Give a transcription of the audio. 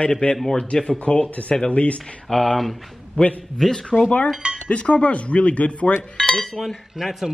A bit more difficult, to say the least. With this crowbar is really good for it. This one, not so